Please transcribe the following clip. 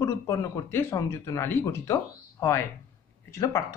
উৎপন্ন করতে সংযুক্ত নালী গঠিত হয়। এ ছিল পার্থক্য।